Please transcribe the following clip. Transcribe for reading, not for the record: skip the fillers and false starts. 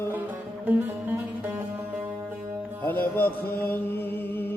Hele bakın.